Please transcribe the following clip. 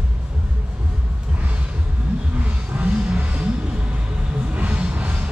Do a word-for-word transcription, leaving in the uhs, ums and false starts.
(no speech)